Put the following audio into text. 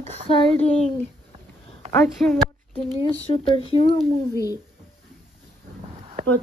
Exciting! I can watch the new superhero movie. But